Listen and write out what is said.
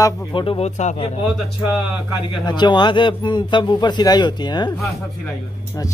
आप फोटो बहुत साफ आ रहा है। बहुत अच्छा कारीगर है। अच्छा, वहाँ से सब ऊपर सिलाई होती है? हाँ, सब सिलाई होती है। अच्छा।